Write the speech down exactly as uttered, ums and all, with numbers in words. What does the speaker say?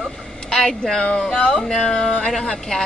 I don't. No? No, I don't have cash.